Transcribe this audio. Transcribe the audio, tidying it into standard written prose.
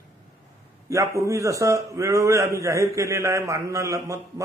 यापूर्वी जसं वेळोवेळी आम्ही जाहीर केलेलं आहे, मानणं.